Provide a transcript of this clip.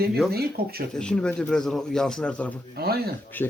Yok. Demir neyi kokacak? Şimdi bence biraz yansın her tarafı. Aynen. Bir şey.